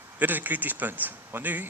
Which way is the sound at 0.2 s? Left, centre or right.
Right.